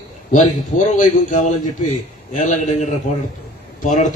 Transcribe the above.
వారికి పూర్వ వైభవం కావాలని చెప్పి యార్లగడ్డ వెంకట్రావు పోరాడుతూ.